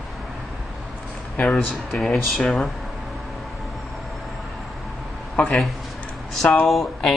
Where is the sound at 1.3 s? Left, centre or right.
Centre.